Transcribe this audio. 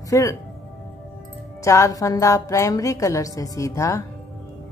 फिर 4 फंदा primary colour से सीधा।